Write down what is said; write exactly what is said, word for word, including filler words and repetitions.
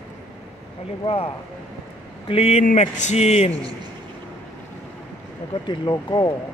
เขาเรียกว่า Green Machine แล้วก็ติดโลโก้